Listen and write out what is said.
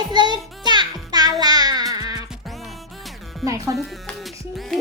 ซื้อจากตลาด ไหนขอดูใกล้ๆหน่อยสิ